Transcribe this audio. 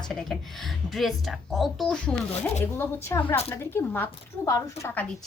দেখেন ড্রেসটা কত সুন্দর। হ্যাঁ, এগুলো হচ্ছে আমরা আপনাদেরকে মাত্র 1200 টাকা দিচ্ছি।